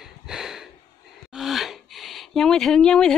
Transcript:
ยังไม่ถึงยังไม่ถึง